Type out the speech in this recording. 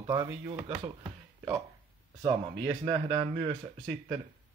Timein julkaisu. Ja sama mies nähdään myös sitten.